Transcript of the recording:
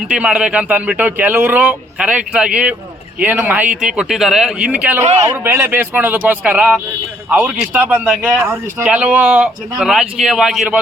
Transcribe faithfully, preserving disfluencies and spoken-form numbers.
T ಮಾಡ್ಬೇಕಂತ ಅಂದ್ಬಿಟ್ಟು ಕೆಲವರು ಕರೆಕ್ಟ್ ಆಗಿ ಏನು ಮಾಹಿತಿ ಕೊಟ್ಟಿದ್ದಾರೆ. ಇನ್ ಕೆಲವರು ಅವ್ರು ಬೇಳೆ ಬೇಯಿಸ್ಕೊಳೋದಕ್ಕೋಸ್ಕರ ಅವ್ರಿಗೆ ಇಷ್ಟ ಬಂದಂಗೆ ಕೆಲವು ರಾಜಕೀಯವಾಗಿರ್ಬೋದು.